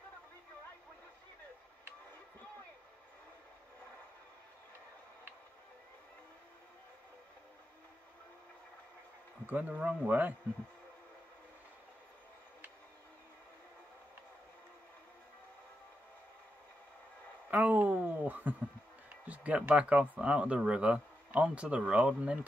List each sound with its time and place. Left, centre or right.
9.5 s speech: right
17.5 s a sound: right
19.2 s speech: centre